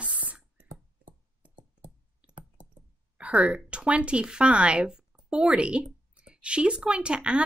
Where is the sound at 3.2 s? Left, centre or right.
Right.